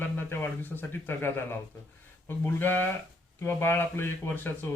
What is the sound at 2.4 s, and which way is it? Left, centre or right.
Speech, left.